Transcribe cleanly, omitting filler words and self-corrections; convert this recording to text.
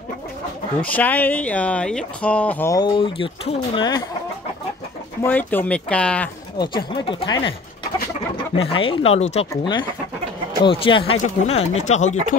Kuv saib ib qho hauv YouTube na, muaj ib tug Meskas, muaj ib tug Thaib na, nws hais lo lus rau kuv na, tsis hais rau kuv na, nws tso hauv YouTube.